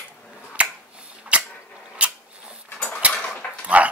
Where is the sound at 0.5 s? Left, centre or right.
Centre.